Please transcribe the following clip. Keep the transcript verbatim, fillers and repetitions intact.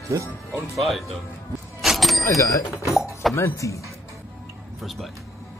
Good. I want to try it though. I got menti. First bite.